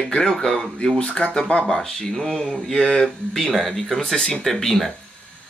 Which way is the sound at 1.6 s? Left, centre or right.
Centre.